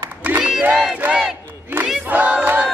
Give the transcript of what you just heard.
Gidecek.